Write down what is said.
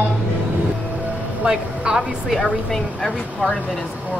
Like, obviously everything, every part of it is gorgeous.